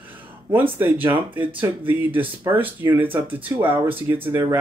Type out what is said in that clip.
Once they jumped, it took the dispersed units up to 2 hours to get to their